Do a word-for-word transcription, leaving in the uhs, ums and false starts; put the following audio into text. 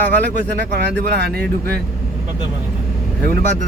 সকালে কইছে না কনা দিব হানি ঢুকে। সেগুলো বাদ।